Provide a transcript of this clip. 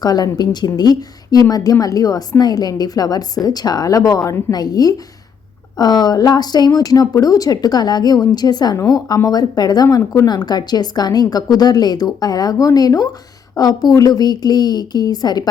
చేసుకోవాలనిపించింది. ఈ మధ్య మళ్ళీ వస్తున్నాయిలేండి ఫ్లవర్స్, చాలా బాగుంటున్నాయి. లాస్ట్ టైం వచ్చినప్పుడు చెట్టుకు అలాగే ఉంచేసాను, అమ్మవారికి పెడదాం అనుకున్నాను కట్ చేసి, కానీ ఇంకా కుదరలేదు. ఎలాగో నేను పూలు వీక్లీకి.